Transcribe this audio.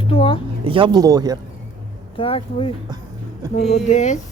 Хто? Я блогер. Так, ви молодець.